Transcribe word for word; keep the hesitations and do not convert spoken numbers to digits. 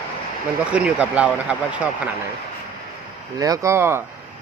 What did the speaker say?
มันก็ขึ้นอยู่กับเรานะครับ ว่าชอบขนาดไหน แล้วก็